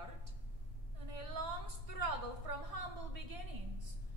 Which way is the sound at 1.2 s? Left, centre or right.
Right.